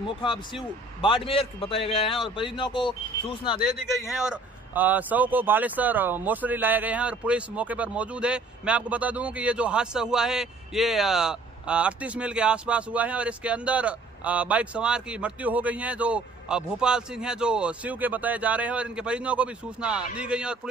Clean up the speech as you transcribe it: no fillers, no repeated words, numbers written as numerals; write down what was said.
मुखाब शिव बाड़मेर बताया गया है और परिजनों को सूचना दे दी गई है और शव को बालेसर मोर्चरी लाया गया है और पुलिस मौके पर मौजूद है। मैं आपको बता दूं कि ये जो हादसा हुआ है ये 38 मील के आसपास हुआ है और इसके अंदर बाइक सवार की मृत्यु हो गई है, जो भोपाल सिंह है जो शिव के बताए जा रहे हैं और इनके परिजनों को भी सूचना दी गई है और।